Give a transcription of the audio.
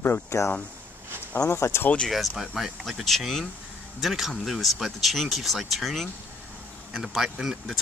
Broke down. I don't know if I told you guys, but the chain didn't come loose, but the chain keeps like turning, and the bike and the